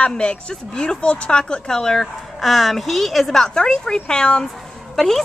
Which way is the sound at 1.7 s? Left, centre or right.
Centre.